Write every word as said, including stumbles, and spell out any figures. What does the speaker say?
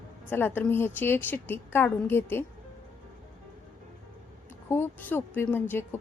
चला तर मी ह्याची एक शिट्टी काढून घेते. खूप सोपी म्हणजे खूप.